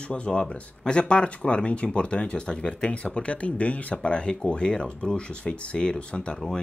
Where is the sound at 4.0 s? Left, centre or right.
Left.